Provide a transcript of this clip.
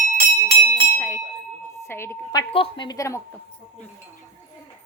అయితే నేను సైడ్ పట్టుకో, మేమిద్దరం ఒకటం.